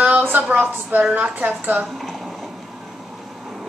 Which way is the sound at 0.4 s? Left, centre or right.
Right.